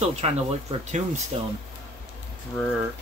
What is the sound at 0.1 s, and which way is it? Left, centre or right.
Speech, right.